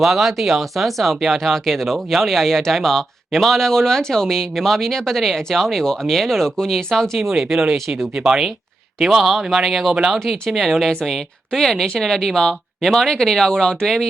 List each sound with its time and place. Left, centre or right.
0.0 s speech: centre
7.2 s speech: centre
9.0 s speech: centre